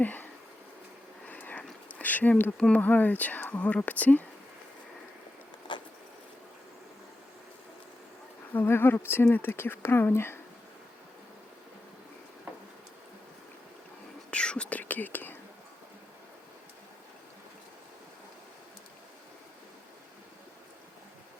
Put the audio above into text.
Ще їм допомагають горобці. Але горобці не такі вправні. Шустрики які.